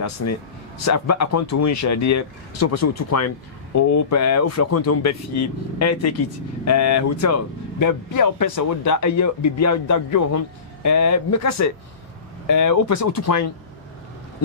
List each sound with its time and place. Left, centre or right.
0.0 s speech: left